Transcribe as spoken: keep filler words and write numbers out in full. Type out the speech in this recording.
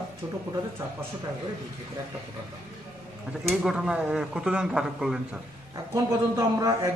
ছোট কোটাতে চার পাঁচশো টাকা করে বিক্রি করে একটা কোটার দাম। আচ্ছা, এই ঘটনায় কতজনকে আটক করলেন স্যার? এখন পর্যন্ত আমরা এক।